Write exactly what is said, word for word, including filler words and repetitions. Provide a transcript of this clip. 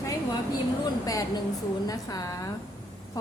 ใช้หัวพิมพ์รุ่น แปดหนึ่งศูนย์ นะคะ